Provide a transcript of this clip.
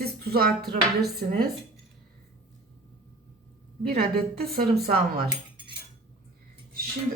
Siz tuzu arttırabilirsiniz. Bir adet de sarımsağım var. Şimdi